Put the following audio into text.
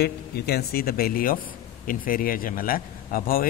You can see the belly of inferior gemella. Above